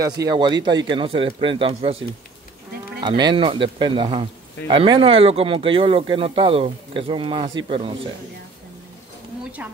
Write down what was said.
Así aguadita y que no se desprende tan fácil. Al menos, desprenda, ajá. Al menos es lo como que yo lo que he notado, que son más así, pero no sé. Mucha.